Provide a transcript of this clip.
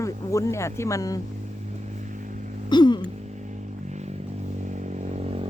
วุ้นเนี่ยที่มัน